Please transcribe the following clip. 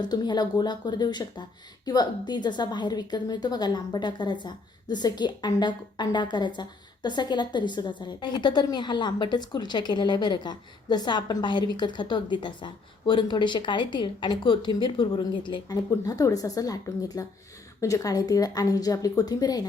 तर तुम्ही ह्याला गोल आकार देऊ शकता किंवा अगदी जसा बाहेर विकत मिळतो बघा लांबट आकाराचा, जसं की अंडा अंडा आकाराचा, तसा केला तरीसुद्धा चालेल. इथं तर मी हा लांबटच कुलचा केलेला आहे बरं का, जसा आपण बाहेर विकत खातो अगदी तसा. वरून थोडेसे काळे तीळ आणि कोथिंबीर भुरभुरून घेतले आणि पुन्हा थोडंसं असं लाटून घेतलं. म्हणजे काळे तीळ आणि जी आपली कोथिंबीर आहे ना.